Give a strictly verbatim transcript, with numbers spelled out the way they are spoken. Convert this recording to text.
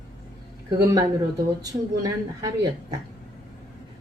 그것만으로도 충분한 하루였다.